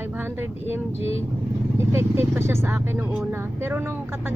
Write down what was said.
500 mg, effective pa siya sa akin nung una. Pero nung